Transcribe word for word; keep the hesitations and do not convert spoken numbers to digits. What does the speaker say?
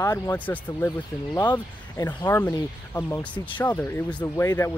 God wants us to live within love and harmony amongst each other. It was the way that